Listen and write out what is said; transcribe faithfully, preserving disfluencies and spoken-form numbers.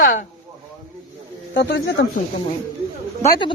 Та то візьми там сумку мою. Дайте, будь